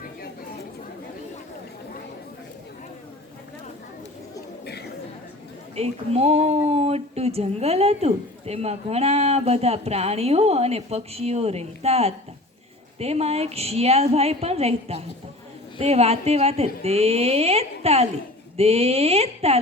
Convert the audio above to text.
એક મોટું જંગલ હતું. તેમાં ઘણા બધા પ્રાણીઓ અને પક્ષીઓ રહેતા હતા. તેમાં એક શિયાળભાઈ પણ રહેતા હતા. તે વાતે વાતે દે તાલી, દે તાલી.